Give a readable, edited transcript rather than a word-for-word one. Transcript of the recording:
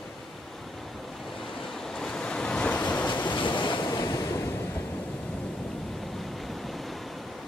(no speech)